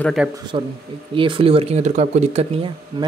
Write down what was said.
Tap sorry ये fully working है, तो आपको दिक्कत नहीं है। मैं।